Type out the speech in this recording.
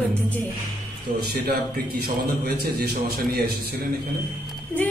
জি। তো সেটা আপনি কি সমাধান হয়েছে যে সমস্যা নিয়ে এসেছিলেন এখানে? জি।